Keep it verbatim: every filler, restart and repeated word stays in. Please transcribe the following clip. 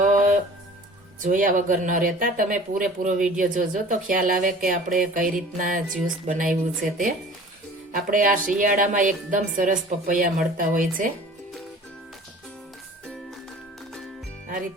જોયા વગર ન રહેતા, તમે પૂરેપૂરો વિડીયો જોજો તો ખ્યાલ આવે કે આપણે કઈ રીતના જ્યુસ બનાવ્યું છે તે. આપણે આ શિયાળામાં એકદમ સરસ પપૈયા મળતા હોય છે. આ રીતે.